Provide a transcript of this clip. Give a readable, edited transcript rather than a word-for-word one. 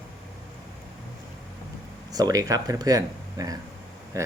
สวัสดีครับเพื่อนๆนะ